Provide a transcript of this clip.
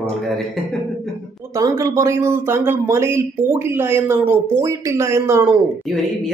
ആൾക്കാര്. താങ്കൾ പറയുന്നത് താങ്കൾ മലയിൽ പോകില്ല എന്നാണോ, പോയിട്ടില്ല എന്നാണോ? അയ്യോ, എനിക്ക്.